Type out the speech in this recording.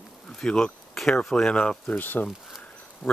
If you look carefully enough, there's some